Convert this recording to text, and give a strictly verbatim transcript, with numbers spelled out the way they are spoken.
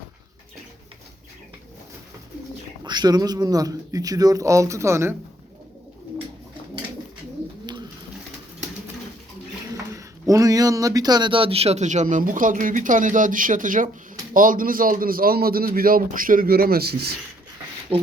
Kuşlarımız bunlar. iki, dört, altı tane. Onun yanına bir tane daha dişi atacağım ben. Bu kadroyu bir tane daha dişi atacağım. Aldınız aldınız, almadınız bir daha bu kuşları göremezsiniz. O